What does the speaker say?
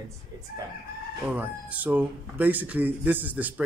It's done. All right, so basically this is the spray.